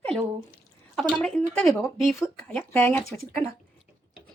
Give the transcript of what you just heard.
Hello, അപ്പോൾ നമ്മുടെ ഇന്നത്തെ വിഭവം ബീഫ് കായ തേങ്ങ അരച്ച് വെച്ചത് കണ്ടോ.